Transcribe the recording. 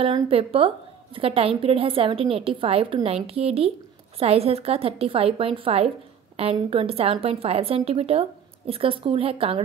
On paper. इसका time period है 1785 to 90 AD। Size है इसका 35.5 एंड 27.5 सेंटीमीटर। इसका स्कूल है कांगड़ा।